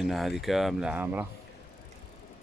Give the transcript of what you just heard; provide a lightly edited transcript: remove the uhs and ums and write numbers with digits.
هنا هذه كاملة عامرة.